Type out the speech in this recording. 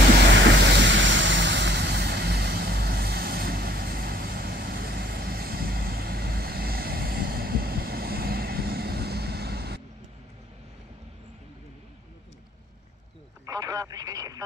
Kontrol 65.